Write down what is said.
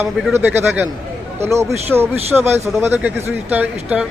আমার ভিডিওটা দেখে থাকেন তাহলে অবশ্যই অবশ্যই ভাই ছোটো ভাইদেরকে কিছু স্টার।